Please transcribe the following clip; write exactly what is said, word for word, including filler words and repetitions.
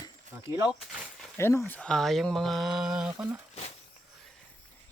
Mga kilaw. Ayan o, sayang mga ano.